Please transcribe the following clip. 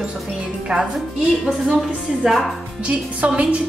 Eu só tenho ele em casa. E vocês vão precisar de somente